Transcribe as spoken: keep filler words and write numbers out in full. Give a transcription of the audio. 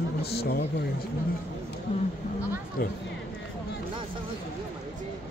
Was sauber ist, oder? Mhm. Ja.